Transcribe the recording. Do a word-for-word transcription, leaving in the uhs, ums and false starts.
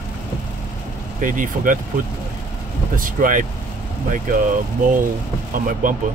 They forgot to put the stripe like a mole on my bumper.